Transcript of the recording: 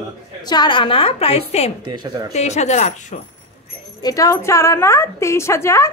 4 আনা, price same 23,800। এটাও 4 আনা, 23,000।